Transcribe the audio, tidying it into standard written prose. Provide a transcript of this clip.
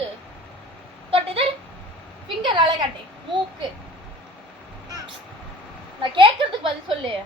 தொட்டு ஃபிங்கரால காட்டு. மூக்கு. நான் கேட்கறதுக்கு பதில் சொல்லு.